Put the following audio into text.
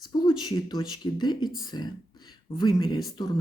Сполучи точки Д і С. Виміряй сторону.